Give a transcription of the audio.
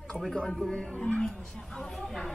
Kawikaan ko eh.